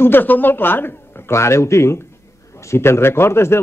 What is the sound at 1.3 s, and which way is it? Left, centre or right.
Speech, left.